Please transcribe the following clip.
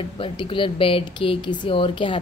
Particular बैठ के किसी और के हाथ।